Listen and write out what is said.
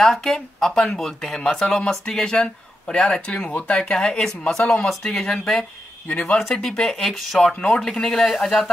के अपन बोलते हैं मसल ऑफ मस्टिकेशन। और यार एक्चुअली में होता है क्या है, इस मसल ऑफ मस्टिकेशन पे यूनिवर्सिटी पे एक शॉर्ट नोट लिखने के लिए आ जाता।